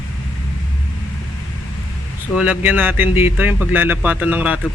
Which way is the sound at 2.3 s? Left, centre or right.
Centre.